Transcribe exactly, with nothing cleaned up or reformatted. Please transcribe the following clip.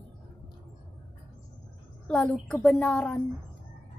Lalu kebenaran.